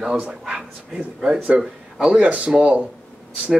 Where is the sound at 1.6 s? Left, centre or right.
Centre.